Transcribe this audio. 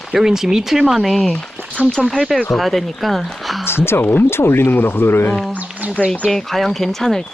여긴 지금 이틀 만에 3,800을 가야 되니까. 진짜 엄청 올리는구나, 고도를. 그래서 이게 과연 괜찮을지.